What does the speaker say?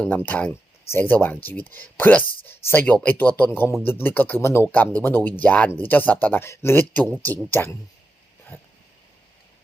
นำทางแสงสว่างชีวิต เพื่อสยบไอ้ตัวตนของมึงลึกๆ ก็คือมโนกรรมหรือมโนวิญญาณ หรือเจ้าสัตนาหรือจุงจิงจัง